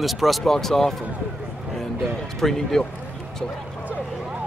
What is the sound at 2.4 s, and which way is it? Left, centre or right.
Speech, centre.